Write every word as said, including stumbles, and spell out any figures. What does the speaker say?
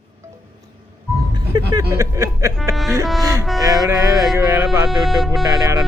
எவனே வெகு வேலை பார்த்து விட்டு போட்டானே. அட.